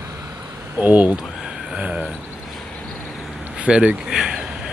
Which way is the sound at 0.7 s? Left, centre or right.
Right.